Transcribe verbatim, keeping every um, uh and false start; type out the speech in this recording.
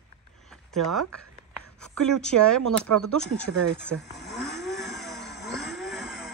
Так, включаем. У нас, правда, дождь начинается.